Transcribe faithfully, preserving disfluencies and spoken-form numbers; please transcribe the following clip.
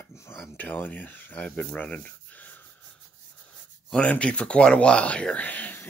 I'm telling you, I've been running on empty for quite a while here.